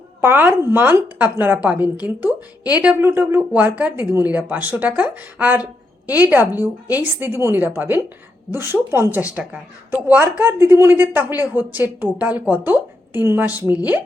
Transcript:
Per month আপনারা পাবেন কিন্তু AWW worker দিদিমণিরা 500 টাকা আর AWH দিদিমণিরা পাবেন 250 টাকা। তো ওয়ার্কার দিদিমণিদের তাহলে হচ্ছে টোটাল কত 3 মাস মিলিয়ে?